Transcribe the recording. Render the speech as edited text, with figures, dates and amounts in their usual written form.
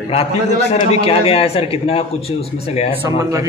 प्राथमिक रूप से सर अभी क्या गया है सर, कितना कुछ उसमें से गया है? संबंध में।